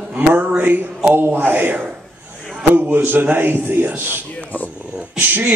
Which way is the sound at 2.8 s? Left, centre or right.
Right.